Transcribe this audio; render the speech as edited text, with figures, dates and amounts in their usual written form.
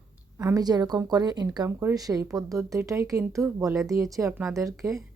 আমি যেরকম করে ইনকাম করি সেই পদ্ধতিটাই কিন্তু বলে দিয়েছি আপনাদেরকে।